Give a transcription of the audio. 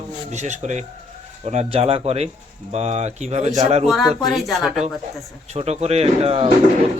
বিশেষ করে ওনার জ্বালা করে বা কিভাবে জ্বালার উৎপত্তি ছোট ছোট করে একটা উৎপত্তি।